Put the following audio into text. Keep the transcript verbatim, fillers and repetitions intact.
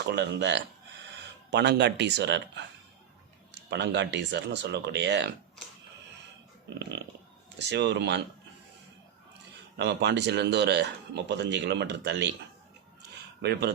இருந்த பனங்காட்டீஸ்வரர், பனங்காட்டீஸ்வரர்னு சொல்லக்கூடிய சிவபெருமான் நம்ம பாண்டிச்சேரியிலேருந்து ஒரு முப்பத்தஞ்சு கிலோமீட்டர் தள்ளி விழுப்புரம்.